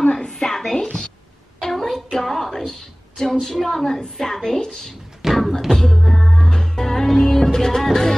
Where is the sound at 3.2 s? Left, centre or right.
Centre.